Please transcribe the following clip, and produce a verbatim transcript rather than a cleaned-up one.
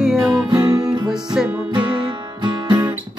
Eu vivo esse momento.